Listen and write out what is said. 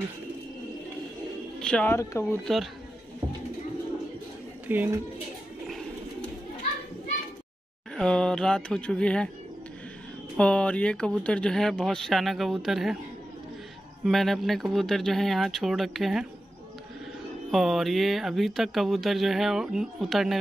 4 कबूतर, 3, और रात हो चुकी है। और ये कबूतर जो है बहुत सियाना कबूतर है। मैंने अपने कबूतर जो है यहाँ छोड़ रखे हैं और ये अभी तक कबूतर जो है उतरने।